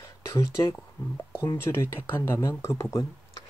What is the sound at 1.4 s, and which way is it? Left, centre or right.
Speech, left.